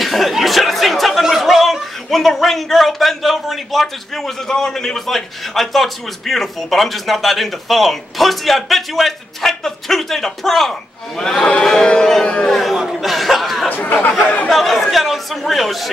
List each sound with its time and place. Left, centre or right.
0.0 s speech: centre
11.6 s a sound: centre
13.7 s speech: left
14.5 s speech: centre